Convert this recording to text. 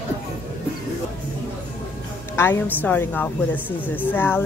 I am starting off with a Caesar salad.